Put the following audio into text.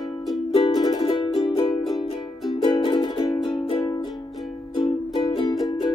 (no speech)